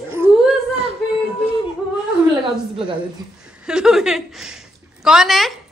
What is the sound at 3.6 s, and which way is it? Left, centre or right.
Chuckle, centre.